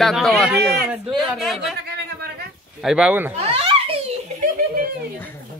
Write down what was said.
Ahí va una.